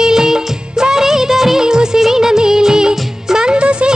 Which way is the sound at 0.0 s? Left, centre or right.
Centre.